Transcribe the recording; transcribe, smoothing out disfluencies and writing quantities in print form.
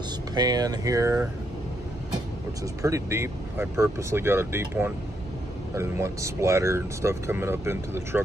This pan here, which is pretty deep. I purposely got a deep one. I didn't want splatter and stuff coming up into the truck.